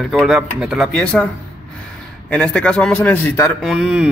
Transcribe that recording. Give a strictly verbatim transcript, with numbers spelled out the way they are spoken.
Que volver a meter la pieza. En este caso vamos a necesitar un